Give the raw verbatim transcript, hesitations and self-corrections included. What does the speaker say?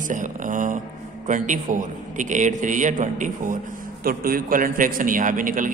Twenty four, ठीक है, eight three या ट्वेंटी फोर। तो to equivalent fraction यहाँ भी निकल गया।